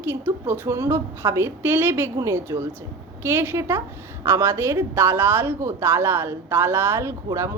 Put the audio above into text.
কিন্তু প্রচণ্ডভাবে তেলে বেগুনে জ্বলছে। কে সেটা? আমাদের দালাল গো, দালাল, দালাল ঘোড়া।